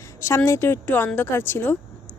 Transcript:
সামনে একটু একটু অন্ধকার ছিল।